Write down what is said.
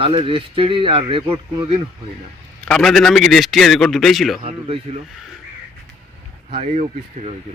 তাহলে রেজিস্ট্রি আর রেকর্ড কোনোদিন হয় না। আপনাদের নামে কি রেজিস্ট্রি আর রেকর্ড দুটোই ছিল? হ্যাঁ, দুটোই ছিল। হ্যাঁ, এই অফিস থেকে হয়েছিল।